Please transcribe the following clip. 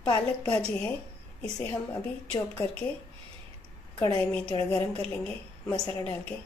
पालक भाजी है, इसे हम अभी चॉप करके कढ़ाई में थोड़ा गरम कर लेंगे मसाला डाल के।